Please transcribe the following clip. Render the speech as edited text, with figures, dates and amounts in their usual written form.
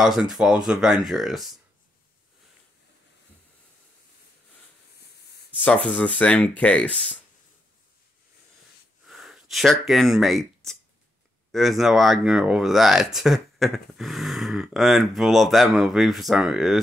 2012's Avengers. Suffers the same case. Check in, mate. There's no argument over that. And people love that movie for some reason.